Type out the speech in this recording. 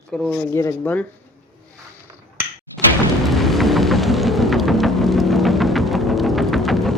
કરો ગેરેજ બંધ.